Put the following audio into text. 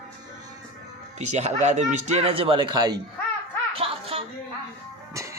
পিসি হালকা হাতে মিষ্টি এনেছে, বলে খাই। খা খা।